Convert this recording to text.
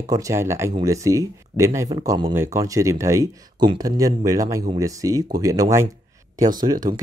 Con trai là anh hùng liệt sĩ, đến nay vẫn còn một người con chưa tìm thấy, cùng thân nhân 15 anh hùng liệt sĩ của huyện Đông Anh. Theo số liệu thống kê.